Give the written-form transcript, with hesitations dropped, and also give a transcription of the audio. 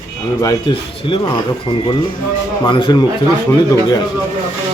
আমি বাড়িতে ছিলাম, আমাকে ফোন করলো, মানুষের মুখ থেকে শুনে দৌড়ে আসি।